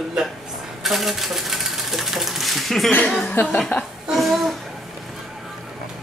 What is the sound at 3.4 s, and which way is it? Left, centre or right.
Speech, left.